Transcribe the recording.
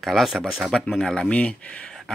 Kalau sahabat-sahabat mengalami